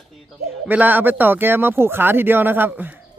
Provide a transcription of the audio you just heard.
เวลาเอาไปต่อแกมาผูกขาทีเดียวนะครับ